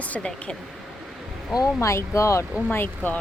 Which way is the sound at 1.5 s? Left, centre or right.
Left.